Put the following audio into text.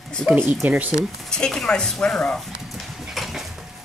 We're going to eat dinner soon. Taking my sweater off.